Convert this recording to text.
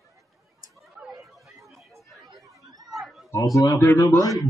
Also out there, number 8,